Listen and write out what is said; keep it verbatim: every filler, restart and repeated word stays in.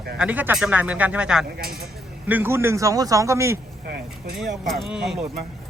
อันนี้ก็จัดจำหน่ายเหมือนกันใช่ไหมอาจารย์ เหมือนกันครับ หนึ่งคูณหนึ่งสองคูณสองก็มี ใช่ ตัวนี้เอาปากทำโหลดมา